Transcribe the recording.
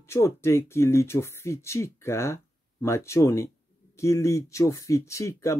Chochote kilichofichika machoni, kilichofichika.